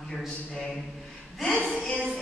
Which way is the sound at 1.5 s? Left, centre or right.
Centre.